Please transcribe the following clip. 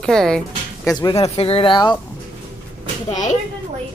Okay, because we're going to figure it out. Today?